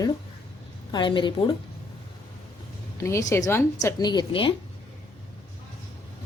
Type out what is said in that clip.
काळ्या मिरी पूड आणि ही शेजवान चटणी घेतली आहे.